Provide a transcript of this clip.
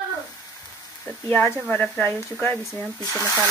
तो प्याज हमारा फ्राई हो चुका है। अब इसमें हम पीसे मसाला।